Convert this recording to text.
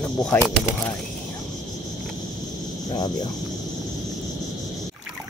Nabuhay, nabuhay. Grabe oh.